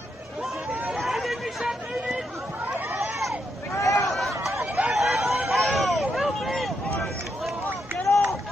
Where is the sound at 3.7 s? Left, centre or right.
Left.